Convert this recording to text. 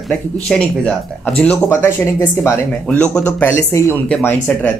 है क्योंकि shedding phase आता है। अब जिन लोगों को पता है शेडिंग फेज के बारे में, उन लोगों को तो पहले से ही उनके माइंडसेट रहता